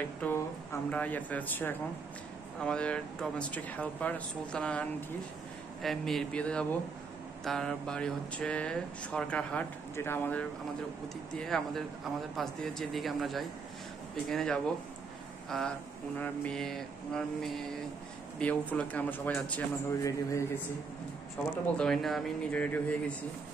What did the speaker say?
একটু আমরা ইয়েতে যাচ্ছি এখন, আমাদের ডোমেস্টিক হেল্পার সুলতানা আন্টির মেয়ের বিয়েতে যাব। তার বাড়ি হচ্ছে সরকারহাট, যেটা আমাদের আমাদের ওদিক দিয়ে আমাদের আমাদের পাশ দিয়ে যেদিকে আমরা যাই ওইখানে যাব। আর ওনার মেয়ে বিয়ে উপলক্ষে আমরা সবাই যাচ্ছি। আমরা সবাই রেডি হয়ে গেছি। সবারটা বলতে পারি না, আমি নিজে রেডি হয়ে গেছি।